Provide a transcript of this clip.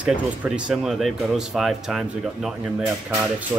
Schedule's pretty similar. They've got us 5 times, we've got Nottingham, they have Cardiff. So